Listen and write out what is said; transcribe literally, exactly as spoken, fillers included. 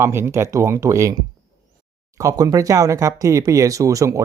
ความเห็นแก่ตัวของตัวเอง ขอบคุณพระเจ้านะครับที่พระเยซูทรงอด